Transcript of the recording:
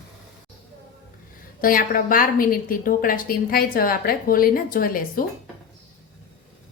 તો અહીં આપણા 12 મિનિટથી ઢોકળા સ્ટીમ થાય છે. હવે આપણે ખોલીને જોઈ લેશું.